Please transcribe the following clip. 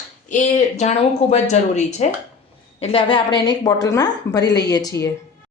એ જાણવું ખૂબ જ જરૂરી છે. એટલે હવે આપણે એને એક બોટલમાં ભરી લઈએ છીએ.